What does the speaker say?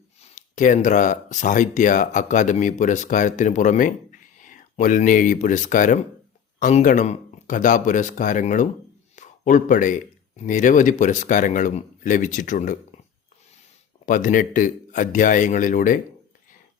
കേന്ദ്ര സാഹിത്യ അക്കാദമി പുരസ്കാരത്തിന് പുറമെ മുല്ലനേഴി പുരസ്കാരം, അങ്കണം കഥാപുരസ്കാരങ്ങളും ഉൾപ്പെടെ നിരവധി പുരസ്കാരങ്ങളും ലഭിച്ചിട്ടുണ്ട്. 18 അധ്യായങ്ങളിലൂടെ.